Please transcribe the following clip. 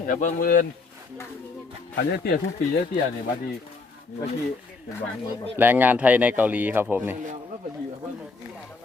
อย่าเบิ่งมือน อันนี้เตี้ยทุกปีเตี้ยนี่บัดนี้ ก็ที่เป็นหวังหมดบ่ แรงงานไทยในเกาหลีครับผมนี่ แล้วก็ดีเบิ่ง